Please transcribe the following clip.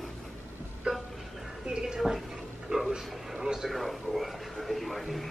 Go. Need to get to LA. No, listen, I'm gonna stick around for a while. I think you might need me.